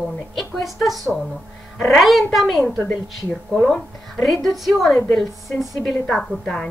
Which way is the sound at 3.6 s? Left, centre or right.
Centre.